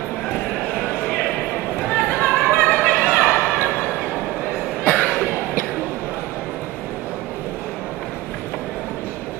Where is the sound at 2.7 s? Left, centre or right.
Left.